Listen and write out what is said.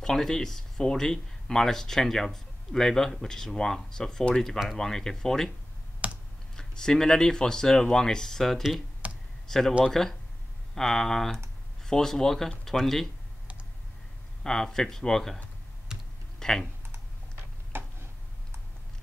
Quantity is 40 minus change of labor, which is 1. So 40 divided by 1 equals 40. Similarly, for third one is 30, third worker, fourth worker 20, fifth worker 10.